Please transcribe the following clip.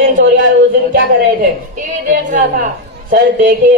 दिन चोरी आए उस दिन क्या कर रहे थे? टीवी देख रहा था। सर देखिए।